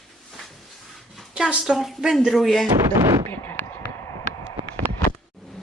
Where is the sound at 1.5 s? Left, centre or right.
Right.